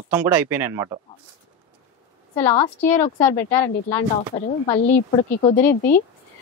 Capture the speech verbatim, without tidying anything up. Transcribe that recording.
మొత్తం కూడా అయిపోయినాయి అనమాట. So last year ఒకసారి పెట్టారండి ఇట్లాంటి ఆఫర్, మళ్ళీ ఇప్పటికి కుదిరిద్ది.